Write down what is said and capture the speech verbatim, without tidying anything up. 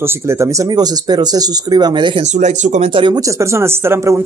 Motocicleta. Mis amigos, espero se suscriban, me dejen su like, su comentario. Muchas personas estarán preguntando.